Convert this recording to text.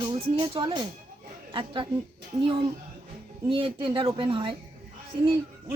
Rules নিয়ে চলে, একটা নিয়ম নিয়ে টেন্ডার ওপেন হয়। তিনি।